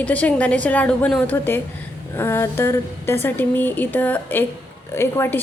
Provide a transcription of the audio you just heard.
इथं शेंगदाण्याचे लाडू बनवत होते, तर त्यासाठी मी इथं एक वाटी.